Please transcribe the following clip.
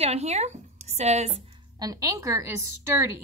Down here says an anchor is sturdy.